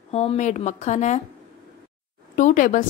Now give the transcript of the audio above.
Homemade मक्खन है। 2 table.